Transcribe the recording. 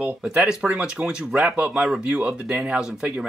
But that is pretty much going to wrap up my review of the Danhausen figure,